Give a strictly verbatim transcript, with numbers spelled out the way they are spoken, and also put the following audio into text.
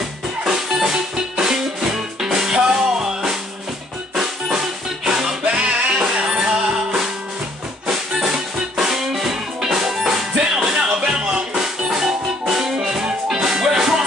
Oh, Alabama. Down in Alabama, where the cross.